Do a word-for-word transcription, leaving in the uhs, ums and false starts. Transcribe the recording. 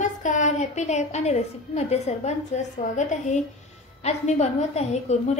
नमस्कार, happy life आणि रेसिपीमध्ये सर्वांचं स्वागत आहे. आज मी बनवत आहे कुरमुरे.